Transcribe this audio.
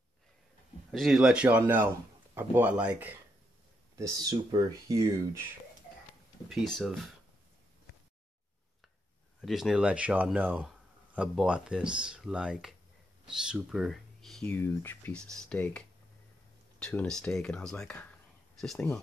I just need to let y'all know I bought like this super huge piece of, I just need to let y'all know I bought this like super huge piece of steak, tuna steak, and I was like, is this thing on?